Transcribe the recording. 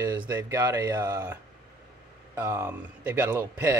Is they've got a little peg.